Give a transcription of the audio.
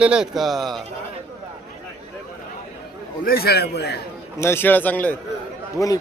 आहेत का? लय शेळ्या बळ्या. नाही, शेळ्या चांगल्या आहेत दोन्ही.